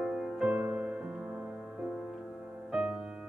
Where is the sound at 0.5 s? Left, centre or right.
Right.